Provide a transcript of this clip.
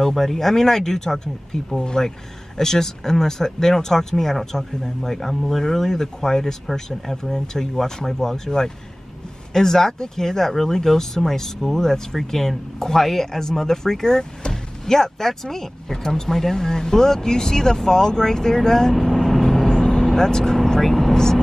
Nobody. I mean, I do talk to people, like, it's just, unless they don't talk to me, I don't talk to them. Like, I'm literally the quietest person ever until you watch my vlogs. You're like, is that the kid that really goes to my school that's freaking quiet as motherfreaker? Yeah, that's me. Here comes my dad. Look, you see the fog right there, Dad? That's crazy.